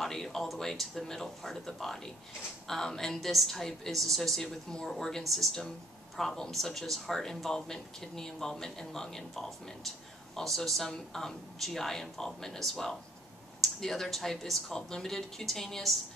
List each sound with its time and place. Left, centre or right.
0.0 s a woman's voice: centre